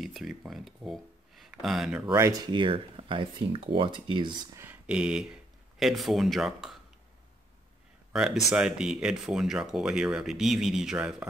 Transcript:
3.0. And right here, I think what is a headphone jack. Right beside the headphone jack over here, we have the DVD drive.